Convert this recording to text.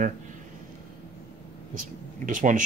Just want to